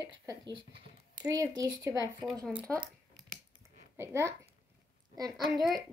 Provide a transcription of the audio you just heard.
Put these three of these 2x4s on top, like that. Then under it,